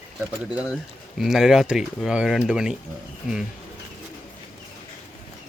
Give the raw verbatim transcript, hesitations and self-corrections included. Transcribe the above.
എപ്പോൾ കിട്ടിയതാണ്? ഇന്നലെ രാത്രി രണ്ട് മണി. ഉം.